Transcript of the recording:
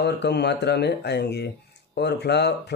कम मात्रा में आएंगे और